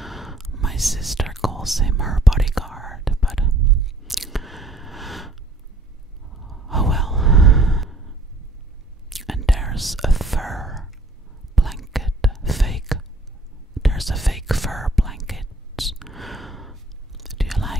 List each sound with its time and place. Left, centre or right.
0.0 s whispering: centre
3.4 s whispering: right
4.0 s a sound: centre
6.3 s sigh: centre
9.1 s whispering: centre
13.7 s whispering: centre